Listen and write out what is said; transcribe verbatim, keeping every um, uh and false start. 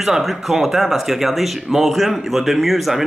En plus content parce que regardez, je- mon rhume, il va de mieux en mieux.